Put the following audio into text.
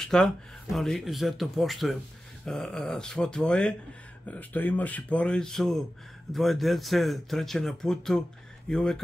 Šta, ali izuzetno poštujem svo tvoje, što imaš i porodicu, dvoje dece, treće na putu i uvek.